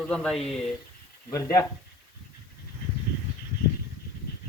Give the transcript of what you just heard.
धंदा आहे. बरं द्या.